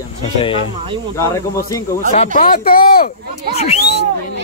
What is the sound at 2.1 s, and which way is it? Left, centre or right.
Speech, left.